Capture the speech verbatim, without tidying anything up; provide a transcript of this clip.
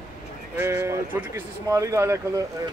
E, çocuk istismarıyla alakalı e,